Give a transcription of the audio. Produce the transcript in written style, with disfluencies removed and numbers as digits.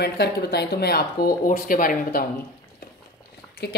Comment करके बताएं तो मैं आपको ओट्स के बारे में बताऊंगी कि।